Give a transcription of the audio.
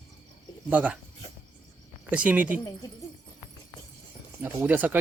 बघा कशी मेथी. आता उद्या सकाळी.